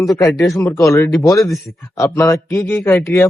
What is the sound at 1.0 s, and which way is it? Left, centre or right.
Speech, left.